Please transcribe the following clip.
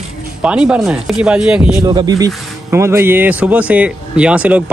पानी भरना है। की बात यह है कि ये लोग अभी भी, मोहम्मद भाई, ये सुबह से यहाँ से लोग।